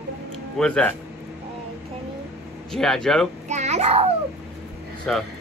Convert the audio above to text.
What is that? G.I. Joe? So.